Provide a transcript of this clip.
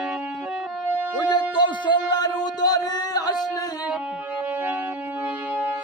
ওই যে কৌশল্যার উদরে আসলে।